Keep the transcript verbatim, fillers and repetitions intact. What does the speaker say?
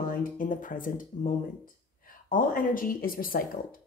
Mind in the present moment. All energy is recycled.